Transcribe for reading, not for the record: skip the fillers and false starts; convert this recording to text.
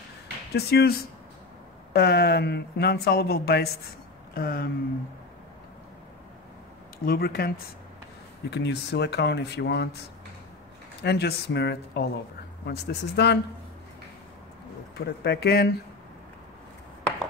Just use non-soluble based lubricant. You can use silicone if you want, and just smear it all over. Once this is done, we'll put it back in.